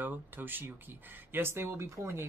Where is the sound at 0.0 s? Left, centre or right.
Right.